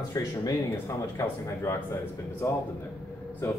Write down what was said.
Concentration remaining is how much calcium hydroxide has been dissolved in there. So if